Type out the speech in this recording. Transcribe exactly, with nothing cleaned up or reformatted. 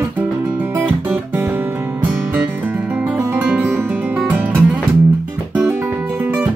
(no speech)